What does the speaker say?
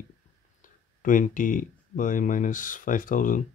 20 by minus 5,000.